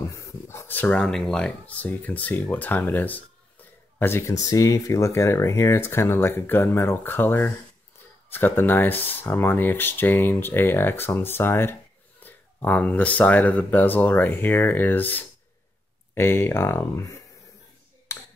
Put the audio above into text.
surrounding light so you can see what time it is. As you can see, if you look at it right here, it's kind of like a gunmetal color. It's got the nice Armani Exchange AX on the side. On the side of the bezel right here is a